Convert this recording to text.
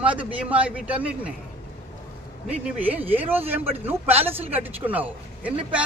బీమా వీటన్నిటిని నువ్వు ఏ రోజు ఏం పడి నువ్వు ప్యాలెస్లు కట్టించుకున్నావు. ఎన్ని?